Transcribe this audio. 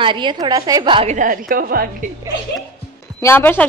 आ रही है थोड़ा सा ही भाग जा रही हो, भाग गई। यहाँ पर सब।